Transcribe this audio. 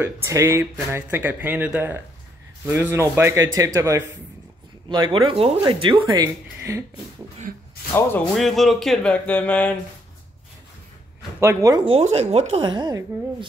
Tape, and I think I painted that. There was an old bike I taped up. Like, what was I doing? I was a weird little kid back then, man. Like, what was I? What the heck?